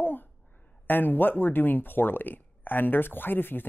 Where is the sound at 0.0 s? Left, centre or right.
Left.